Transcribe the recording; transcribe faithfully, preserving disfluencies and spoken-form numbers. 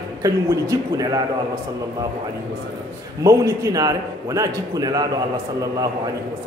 Kañum woni jikku nelaɗo Allah sallallahu alayhi wa sallam. Mawnikinare wona jikku nelaɗo Allah sallallahu alayhi wa sallam.